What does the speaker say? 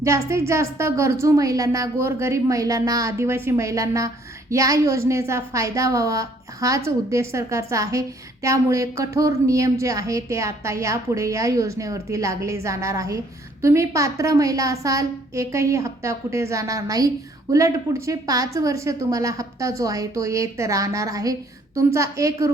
जास्तीत जास्त गरजू महिलांना, गोरगरीब महिलांना, आदिवासी महिलांना या योजनेचा फायदा व्हावा हाच उद्देश सरकारचा आहे. त्यामुळे कठोर नियम जे आहे ते आता यापुढे या योजनेवरती लागले जाणार आहे. तुम्ही पात्र महिला असाल, एकही हप्ता कुठे जाणार नाही. उलट पुढचे 5 वर्ष तुम्हाला हप्ता जो आहे तो येत राहणार आहे. तुमचा एक